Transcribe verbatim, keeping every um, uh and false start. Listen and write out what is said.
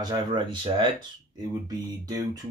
As I've already said, it would be due to